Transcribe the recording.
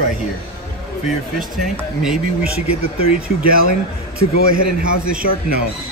Right here. For your fish tank, maybe we should get the 32 gallon to go ahead and house this shark. No.